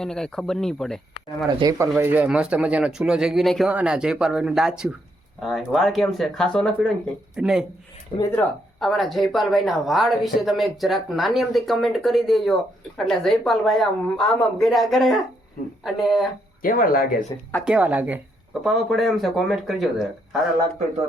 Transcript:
એને કઈ ખબર નહીં પડે. અમારા જયપાલભાઈ જો મસ્ત મજાનો ચૂલો જગવી નાખ્યો અને આ જયપાલભાઈનું ડાચું. હા, વાળ કેમ છે? ખાસો ન પીડો ને ક્યાંય? નહીં મિત્રો, અમારા જયપાલભાઈના વાળ વિશે તમે એક જરાક નાની અમથી કમેન્ટ કરી દેજો. એટલે જયપાલભાઈ આમ આમ આમ કર્યા કરે અને કેવા લાગે છે? આ કેવા લાગે? કપાવા પડે એમ છે, કોમેન્ટ કરજો જરા. સારા લાગતો હોય તો.